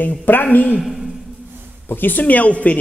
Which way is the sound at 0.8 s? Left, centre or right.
Centre.